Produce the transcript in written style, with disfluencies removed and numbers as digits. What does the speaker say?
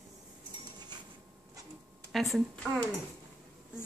Essen.